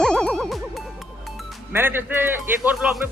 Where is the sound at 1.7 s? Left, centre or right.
Centre.